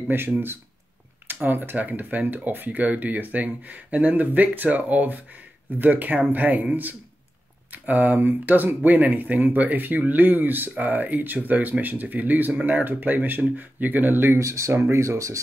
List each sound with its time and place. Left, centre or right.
1.2 s speech: right
14.4 s speech: right
14.7 s speech: right